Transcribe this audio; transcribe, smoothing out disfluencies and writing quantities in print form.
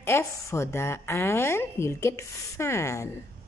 F for the an, you'll get fan.